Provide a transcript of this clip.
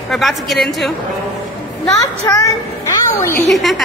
We're about to get into Knockturn Alley.